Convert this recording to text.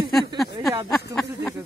Рядышком, смотри, как.